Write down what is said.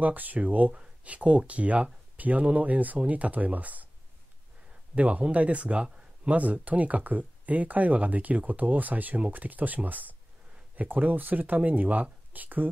学習を飛行機やピアノの演奏に例えます。では本題ですが、まずとにかく英会話ができることを最終目的とします。これをするためには、聞く。